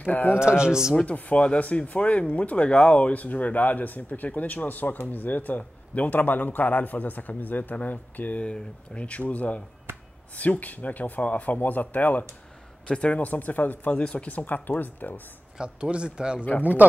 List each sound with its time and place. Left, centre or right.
0.0 s speech: left
0.4 s speech: centre
0.9 s speech: left
8.5 s speech: left
9.9 s a sound: right
10.3 s speech: left
12.8 s speech: left
15.5 s speech: right
16.3 s speech: left